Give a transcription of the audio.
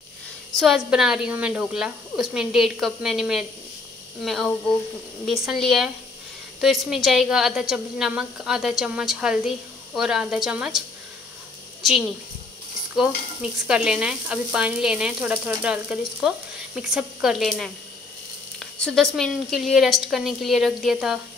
सो आज बना रही हूँ मैं ढोकला। उसमें 1.5 कप मैंने वो बेसन लिया है। तो इसमें जाएगा आधा चम्मच नमक, आधा चम्मच हल्दी और आधा चम्मच चीनी। इसको मिक्स कर लेना है। अभी पानी लेना है, थोड़ा थोड़ा डालकर इसको मिक्सअप कर लेना है। सो 10 मिनट के लिए रेस्ट करने के लिए रख दिया था।